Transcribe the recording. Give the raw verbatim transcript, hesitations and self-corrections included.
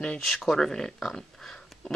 inch, quarter of an inch, um,